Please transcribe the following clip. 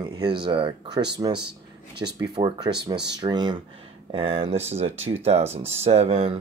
His Christmas, just before Christmas stream, and this is a 2007.